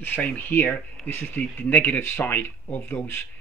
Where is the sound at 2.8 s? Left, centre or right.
Left.